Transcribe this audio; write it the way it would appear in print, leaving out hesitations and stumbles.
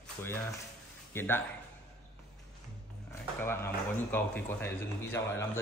Cối hiện đại. Đấy, các bạn nào mà có nhu cầu thì có thể dừng video lại 5 giây.